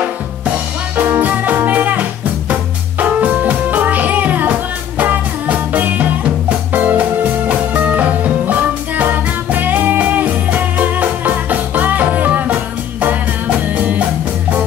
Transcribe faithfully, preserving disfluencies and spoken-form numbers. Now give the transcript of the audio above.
Guantanamera, Guajira, Guantanamera, Guantanamera, Guajira, Guantanamera.